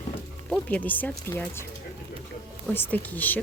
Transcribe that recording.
По 55. Ось такі ще.